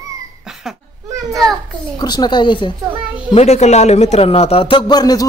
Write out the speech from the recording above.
कृष्ण काय घ्यायचं? मेडिकलला आले मित्रांनो आता थक भरणेच.